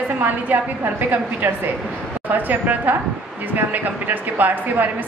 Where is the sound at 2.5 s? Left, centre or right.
Right.